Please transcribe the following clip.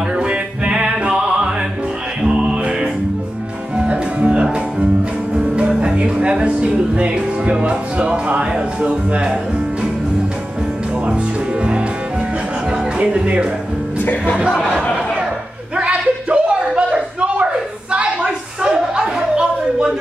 With fan on my arm. Hello. Have you ever seen legs go up so high or so fast? Oh, I'm sure you have. In the mirror. They're at the door, but there's nowhere in sight. My son, I have often wondered.